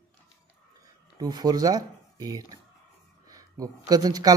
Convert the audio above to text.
2 4s are 8۔ گوٚو کٔژَن چھِ؟